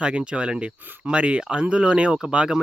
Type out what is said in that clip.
సాగించేవాళ్ళండి. మరి అందులోనే ఒక భాగం.